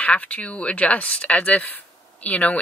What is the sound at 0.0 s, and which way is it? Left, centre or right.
Speech, left.